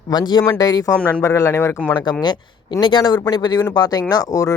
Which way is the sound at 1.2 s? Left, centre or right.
Left.